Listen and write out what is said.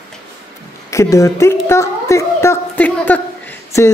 Kido, TikTok, TikTok, TikTok.